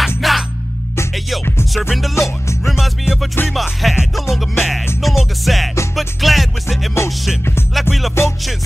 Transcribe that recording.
Knock, knock. Hey yo, serving the Lord reminds me of a dream I had. No longer mad, no longer sad, but glad was the emotion. Like Wheel of Fortune.